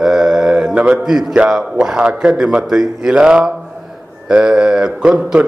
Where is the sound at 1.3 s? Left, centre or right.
Centre.